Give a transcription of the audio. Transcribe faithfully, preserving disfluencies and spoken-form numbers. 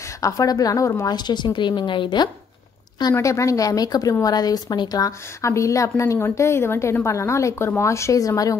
அஃபோர்டபுளான ஒரு மாய்ஸ்சரைசிங் க்ரீமுங்க இது. அண்ட் வந்துட்டு எப்படின்னா நீங்கள் மேக்கப் ரிமூவராக அதை யூஸ் பண்ணிக்கலாம். அப்படி இல்லை அப்படின்னா நீங்கள் வந்துட்டு இதை வந்துட்டு என்ன பண்ணலாம்னா லைக் ஒரு மாய்ஸ்சரைசர் மாதிரி.